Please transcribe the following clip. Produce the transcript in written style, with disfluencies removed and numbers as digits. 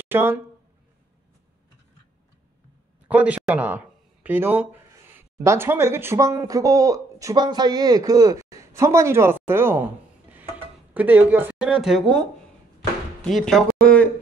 로션, 컨디셔너, 비누. 난 처음에 여기 주방 사이에 그 선반인 줄 알았어요. 근데 여기가 세면대고 이 벽을.